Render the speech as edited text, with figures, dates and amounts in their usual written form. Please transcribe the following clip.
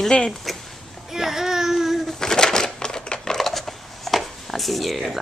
Lid. Yeah. I'll give you your